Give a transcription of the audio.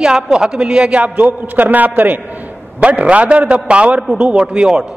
आपको हक मिली है कि आप जो कुछ करना है आप करें, but rather the power to do what we ought.